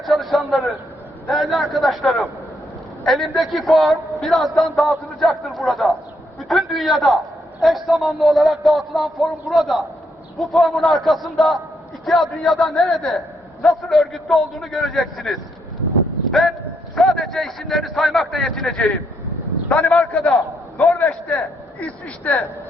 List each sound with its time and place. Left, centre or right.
0.0 s a sound: centre
1.3 s a man's voice: centre
21.8 s speech: left